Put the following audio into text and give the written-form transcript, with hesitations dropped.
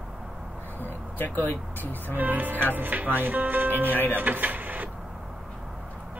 Just go to some of these houses to find any items.